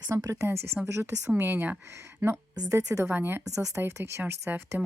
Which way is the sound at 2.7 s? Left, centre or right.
Right.